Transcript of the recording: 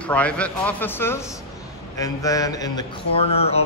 Private offices, and then in the corner.